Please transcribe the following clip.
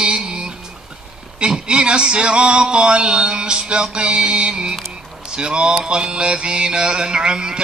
اهدنا الصراط المستقيم. صراط الذين أنعمت.